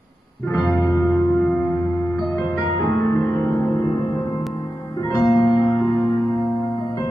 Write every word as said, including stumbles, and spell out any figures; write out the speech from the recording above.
(no speech)